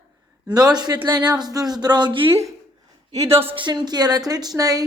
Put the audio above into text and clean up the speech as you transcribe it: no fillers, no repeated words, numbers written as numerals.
do oświetlenia wzdłuż drogi i do skrzynki elektrycznej.